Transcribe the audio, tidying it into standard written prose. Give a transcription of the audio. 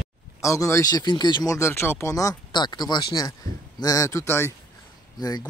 A oglądaliście film kiedyś Mordercza Opona? Tak, to właśnie tutaj.